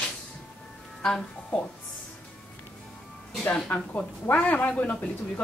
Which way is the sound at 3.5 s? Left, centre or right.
Left.